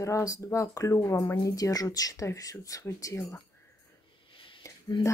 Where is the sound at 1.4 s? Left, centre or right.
Left.